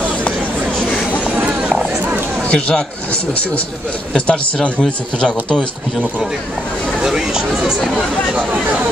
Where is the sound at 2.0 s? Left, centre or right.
Right.